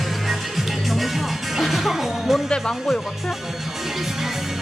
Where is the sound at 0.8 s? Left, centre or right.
Centre.